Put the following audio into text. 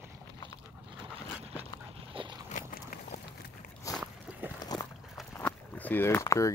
You see, there's Kurgan.